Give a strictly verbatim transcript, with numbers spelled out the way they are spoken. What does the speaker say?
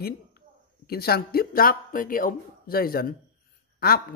Kín kín sang tiếp giáp với cái ống dây dẫn áp.